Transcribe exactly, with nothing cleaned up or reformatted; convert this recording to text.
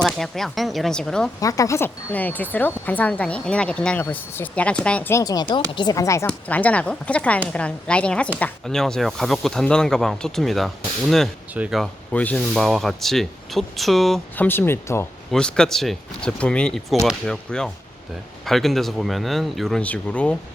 가 되었고요. 이런 식으로 약간 회색을 줄수록 반사원단이 은은하게 빛나는 걸 볼 수 있, 야간 주간, 주행 중에도 빛을 반사해서 좀 안전하고 쾌적한 그런 라이딩을 할 수 있다. 안녕하세요. 가볍고 단단한 가방 토투입니다. 오늘 저희가 보이시는 바와 같이 토투 삼십 리터 올스카치 제품이 입고가 되었고요. 네, 밝은 데서 보면은 이런 식으로.